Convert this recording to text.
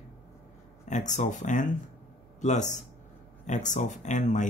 X of n plus x of n minus.